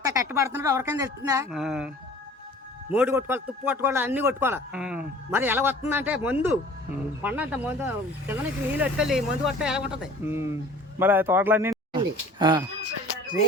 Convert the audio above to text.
కష్టపడుతున్నారు ఎవరికైనా తెలుస్తుందా? మోడు కొట్టుకోవాలి, తుప్పు కొట్టుకోవాలి, అన్ని కొట్టుకోవాలి. మరి ఎలా వస్తుందంటే మందు కొండంత మందు కింద నుంచి నీళ్ళు ఎట్టుకెళ్ళి మందు కొడితే ఎలా ఉంటది? మరి ఆ తోటలన్నీ. అండి.